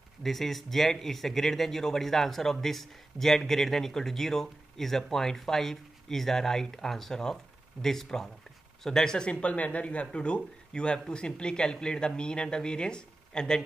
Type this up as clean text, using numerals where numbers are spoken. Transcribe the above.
This is z is greater than 0. What is the answer of this? Z greater than equal to 0 is a 0.5 is the right answer of this problem. So that's a simple manner you have to do. You have to simply calculate the mean and the variance and then